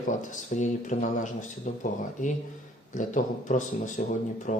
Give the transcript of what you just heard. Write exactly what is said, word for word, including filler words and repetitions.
Своєї приналежності до Бога. І для того просимо сьогодні про